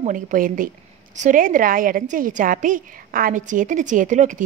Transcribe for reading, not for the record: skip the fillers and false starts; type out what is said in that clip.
మునిగిపోయింది. సురేంద్ర ఎడంచెయ్యి చాపి ఆమె చేతిని చేతిలోకి.